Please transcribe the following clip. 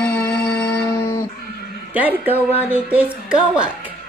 That go running this go.